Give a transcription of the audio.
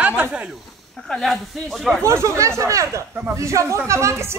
Velho. Tá calhado, sim. Eu vou jogar essa merda! E já vou acabar com esse.